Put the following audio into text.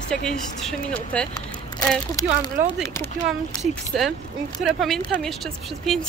Jakieś 3 minuty. Kupiłam lody i kupiłam chipsy, które pamiętam jeszcze sprzed 5